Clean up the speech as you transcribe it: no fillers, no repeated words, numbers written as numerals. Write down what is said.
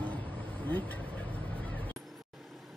Ne?